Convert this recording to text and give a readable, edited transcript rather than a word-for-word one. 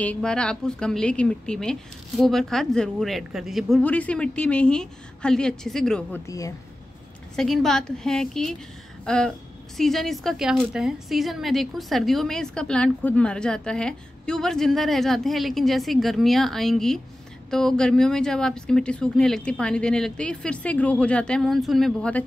एक बार आप उस गमले की मिट्टी में गोबर खाद ज़रूर ऐड कर दीजिए। भुरभुरी सी मिट्टी में ही हल्दी अच्छे से ग्रो होती है। सेकंड बात है कि सीज़न इसका क्या होता है। सीज़न में देखूँ, सर्दियों में इसका प्लांट खुद मर जाता है, ट्यूबर ज़िंदा रह जाते हैं, लेकिन जैसे गर्मियाँ आएंगी तो गर्मियों में जब आप इसकी मिट्टी सूखने लगती है, पानी देने लगते हैं, ये फिर से ग्रो हो जाता है। मानसून में बहुत